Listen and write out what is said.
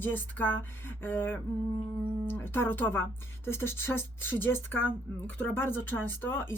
Trzydziestka tarotowa. To jest też trzydziestka, która bardzo często i